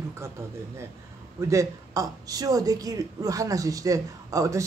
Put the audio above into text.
方でね。それで、あ、手話できる話して、あ、私。